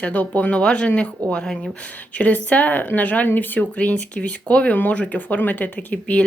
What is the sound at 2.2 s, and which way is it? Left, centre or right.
Speech, left.